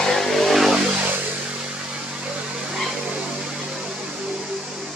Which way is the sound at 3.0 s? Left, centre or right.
Right.